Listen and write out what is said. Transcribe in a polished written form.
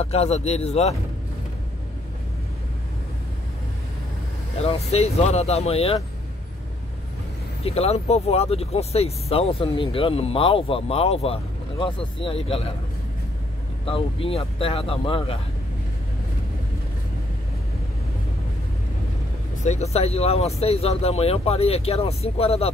A casa deles lá. Eram 6 horas da manhã. Fica lá no povoado de Conceição, se eu não me engano. Malva, Malva. Um negócio assim aí, galera. Itaubinha, terra da manga. Eu sei que eu saí de lá umas 6 horas da manhã. Eu parei aqui, eram umas 5 horas da